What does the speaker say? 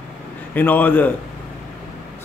In order.